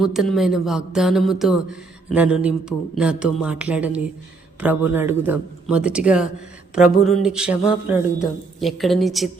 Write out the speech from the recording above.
నూతనమైన వాగ్దానముతో నన్ను నింపు, నాతో మాట్లాడని ప్రభుని అడుగుదాం. మొదటిగా ప్రభు నుండి క్షమాపణ అడుగుదాం. ఎక్కడ నీ చిత్తం